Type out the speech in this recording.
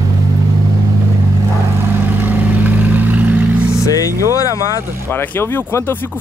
Senhor amado, para que eu vi o quanto eu fico